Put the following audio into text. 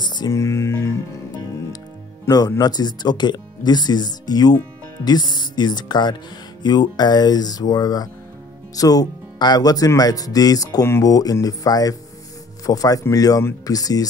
No, not is okay. This is you. This is the card, US whatever. So I have gotten my today's combo in the 5 for 5 million pieces.